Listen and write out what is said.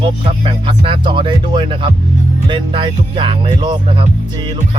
ครบครับแบ่งพักหน้าจอได้ด้วยนะครับ เล่นได้ทุกอย่างในโลกนะครับ ที่ลูกค้า